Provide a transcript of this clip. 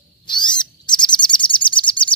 (no speech)